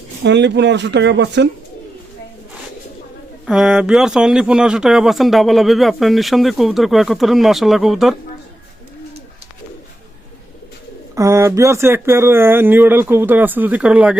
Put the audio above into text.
Only 1500 টাকা পাচ্ছেন। Viewers, only 1500 টাকা পাচ্ছেন ডাবল বেবি। আপনার নিঃসন্দেহে কবুতর ক্রয় করতে পারেন, মাশাআল্লাহ কবুতর। ভিউয়ার্স, এক পেয়ার নিউ কবুতর আছে, যদি কারো লাগে।